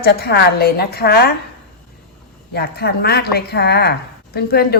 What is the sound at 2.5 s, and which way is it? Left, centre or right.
A woman's voice, left.